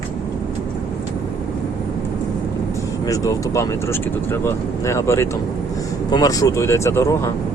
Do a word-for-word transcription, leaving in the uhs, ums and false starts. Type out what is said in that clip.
Між автобами трошки тут треба не габаритом. По маршруту йде ця дорога.